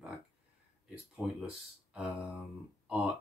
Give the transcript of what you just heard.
Back. It's pointless.